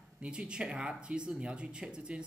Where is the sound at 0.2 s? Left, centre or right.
Centre.